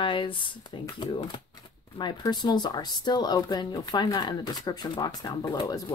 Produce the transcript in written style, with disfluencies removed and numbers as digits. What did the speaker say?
Guys, thank you. My personals are still open. You'll find that in the description box down below as well.